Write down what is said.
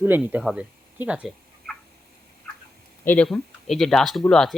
তুলে নিতে হবে, ঠিক আছে। এই দেখুন, এই যে ডাস্টগুলো আছে।